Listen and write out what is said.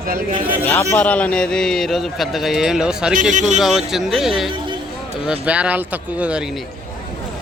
వ్యాపారాలు అనేది ఈరోజు పెద్దగా ఏం లేవు. సరుకు ఎక్కువగా వచ్చింది, బేరాలు తక్కువగా జరిగినాయి.